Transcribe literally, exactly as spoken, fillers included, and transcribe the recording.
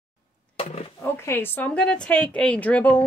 Okay, so I'm gonna take a dribble.